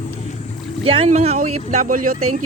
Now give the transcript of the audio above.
Diyan mga OFW, thank